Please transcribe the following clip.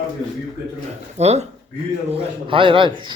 Diyorum, büyük götürme. Ha? Büyüğüyle uğraşma. Hayır hayır.